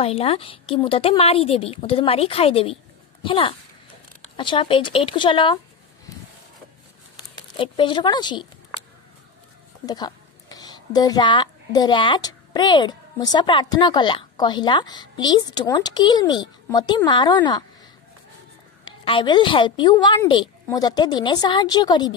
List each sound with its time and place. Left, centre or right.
0.0 s a woman's voice: left
7.2 s speech: centre
9.8 s a woman's voice: centre
19.0 s a woman's voice: centre